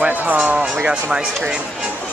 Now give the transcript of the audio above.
Went home, we got some ice cream.